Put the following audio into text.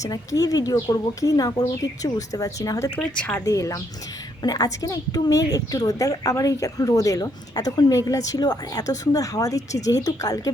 না, কী ভিডিও করব কি না করব কিচ্ছু বুঝতে পারছি না। হঠাৎ করে ছাদে এলাম, মানে আজকে না একটু মেঘ একটু রোদ, দেখ আবার এই এখন রোদ এলো, এতক্ষণ মেঘলা ছিল আর এত সুন্দর হাওয়া দিচ্ছে। যেহেতু কালকে।